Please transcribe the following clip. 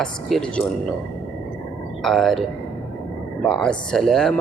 আজকের জন্য। আর মা আসসালাম।